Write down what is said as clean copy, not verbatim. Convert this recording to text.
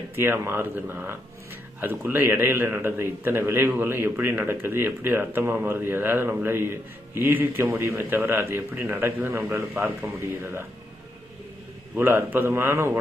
சக்தியாக மாறுதுன்னா அதுக்குள்ளே இடையில நடந்த இத்தனை விளைவுகளும் எப்படி நடக்குது, எப்படி ரத்தமாக மாறுது, ஏதாவது நம்மளால் யூகிக்க முடியுமே தவிர அது எப்படி நடக்குதுன்னு நம்மளால் பார்க்க முடிகிறதா? இவ்வளோ அற்புதமான.